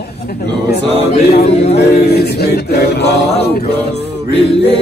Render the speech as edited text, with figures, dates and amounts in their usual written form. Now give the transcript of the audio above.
Bloß a Wille is mit der Augen, Wille.